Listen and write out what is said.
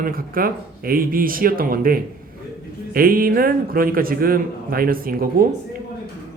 각각 A, B, C였던 건데 A는 그러니까 지금 마이너스인 거고.